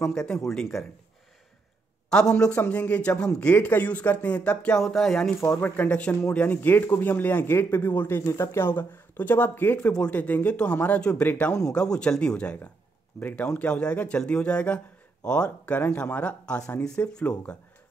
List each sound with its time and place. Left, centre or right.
0.0 s speech: centre
2.0 s a man's voice: centre
2.5 s speech: left
4.8 s speech: centre
5.9 s speech: centre
8.3 s speech: left; by 17.6 s centre